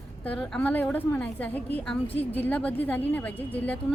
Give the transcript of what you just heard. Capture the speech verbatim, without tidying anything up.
तर आम्हाला एवढंच म्हणायचं आहे की आमची जिल्हा बदली झाली नाही पाहिजे, जिल्ह्यातून.